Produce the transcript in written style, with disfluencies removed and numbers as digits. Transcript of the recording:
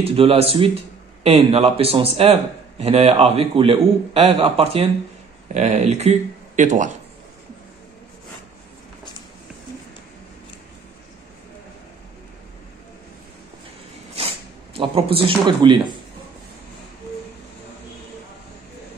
De la suite n à la puissance r هنايا avec ولا où r appartient ل Q étoile. La proposition كتقول لنا.